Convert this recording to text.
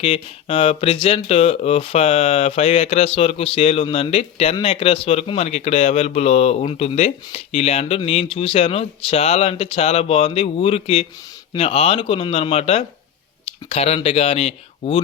Present 5 acres వరకు sale ఉందండి. 10 acres వరకు మనకి ఇక్కడ అవైలబుల్ ఉంటుంది ఈ ల్యాండ్. నేను చూశాను, చాలా అంటే చాలా బాగుంది. ఊరికి ఆనుకొని ఉందన్నమాట. కరెంట్ కానీ ఊరు.